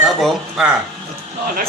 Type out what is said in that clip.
ครับผม